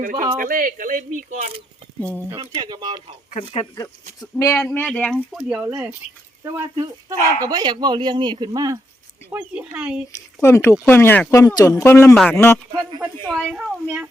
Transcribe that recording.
ก็เลยมีก่อน อืม น้ำเชื่อกับเบาเถ่า คันแม่แดงผู้เดียวเลย แต่ว่าก็บ่อยากเว้าเรื่องนี้ขึ้นมาคนสิให้ ความทุกข์ความยากความจนความลำบากเนาะ เพิ่นซอยเฮาแม่